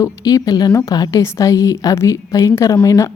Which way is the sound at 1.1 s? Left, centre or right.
Left.